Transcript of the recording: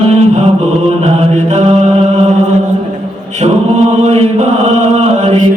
ভাবনার দ্বার সময় বারে।